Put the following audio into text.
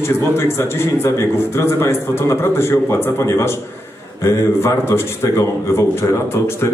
Złotych za 10 zabiegów. Drodzy Państwo, to naprawdę się opłaca, ponieważ wartość tego vouchera to